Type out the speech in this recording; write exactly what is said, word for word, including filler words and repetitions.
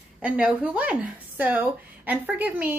and know who won. So, and forgive me.